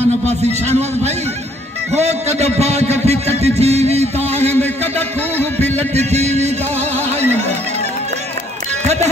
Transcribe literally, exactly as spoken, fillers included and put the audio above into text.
अब्बासी शाहनवाज भाई हो कॾ बाग भी कटजी वेंदा आहिनि, कॾ खूह भी लटजी वेंदा आहिनि।